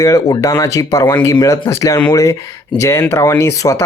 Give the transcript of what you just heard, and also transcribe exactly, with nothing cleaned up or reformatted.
वेळ उड्डाणाची परवानगी मिळत नसल्यामुळे जयंतरावांनी स्वतः.